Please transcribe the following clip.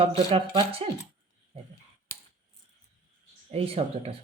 শব্দটা পাচ্ছেন? এই শব্দটা।